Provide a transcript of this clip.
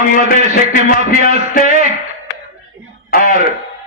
বাংলাদেশ একটি mafia state, আর।